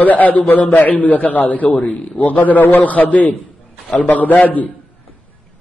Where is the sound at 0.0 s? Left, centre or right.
Left.